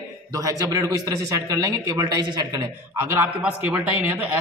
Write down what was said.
दो hexa blade को इस तरह से सेट कर लेंगे, केबल टाई से सेट कर लेंगे। अगर आपके पास केबल टाई नहीं है तो।